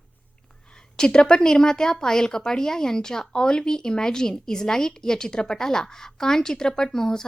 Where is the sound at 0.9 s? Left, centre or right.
Centre.